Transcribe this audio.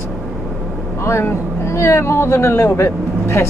I'm more than a little bit pissed.